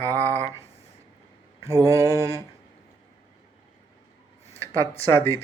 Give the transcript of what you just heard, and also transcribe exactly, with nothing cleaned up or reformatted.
ఓం తత్సదితి.